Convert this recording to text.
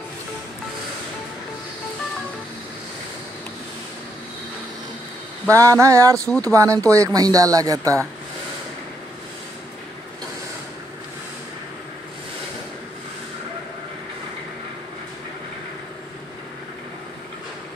बान्हा यार, सूत बान्हे में तो एक महीना लगता।